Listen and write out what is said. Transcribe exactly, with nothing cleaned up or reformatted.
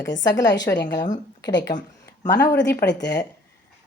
சகல ஐஸ்வர்யங்களும் கிடைக்கும். மன உறுதி படைத்த.